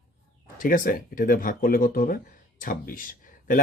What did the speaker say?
ঠিক আছে? এটা দিয়ে ভাগ করলে কত হবে? 26। তাহলে।